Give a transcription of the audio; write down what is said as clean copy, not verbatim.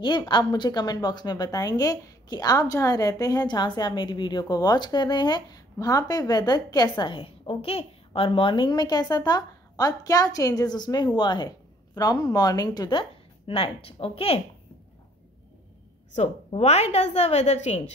ये आप मुझे कमेंट बॉक्स में बताएंगे कि आप जहाँ रहते हैं, जहाँ से आप मेरी वीडियो को वॉच कर रहे हैं, वहाँ पे वेदर कैसा है। ओके, और मॉर्निंग में कैसा था और क्या चेंजेस उसमें हुआ है from morning to the night. Okay, so why does the weather change?